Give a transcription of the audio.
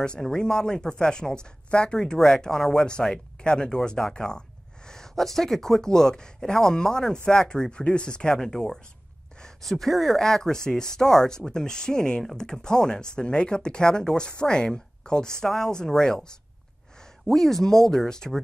And remodeling professionals factory direct on our website, cabinetdoors.com. Let's take a quick look at how a modern factory produces cabinet doors. Superior accuracy starts with the machining of the components that make up the cabinet door's frame, called stiles and rails. We use molders to